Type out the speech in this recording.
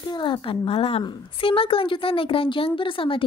8 malam. Simak kelanjutan Naik Ranjang bersama.